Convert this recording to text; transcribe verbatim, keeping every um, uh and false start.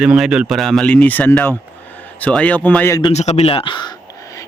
Mga idol, para malinisan daw. So ayaw pumayag doon sa kabila.